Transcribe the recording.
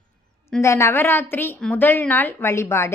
இந்த நவராத்திரி முதல் நாள் வழிபாடு.